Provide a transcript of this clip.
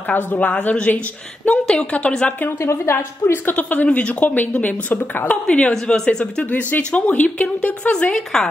O caso do Lázaro, gente, não tem o que atualizar porque não tem novidade. Por isso que eu tô fazendo vídeo comendo mesmo sobre o caso. Qual a opinião de vocês sobre tudo isso, gente? Vamos rir porque não tem o que fazer, cara.